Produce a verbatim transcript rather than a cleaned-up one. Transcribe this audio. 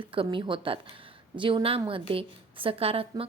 कमी होतात. जीवनामध्ये सकारात्मक.